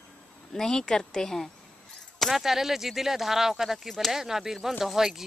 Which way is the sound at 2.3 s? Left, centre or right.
Centre.